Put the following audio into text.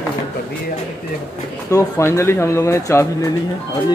तो फाइनली हम लोगों ने चाबी ले ली है और ये।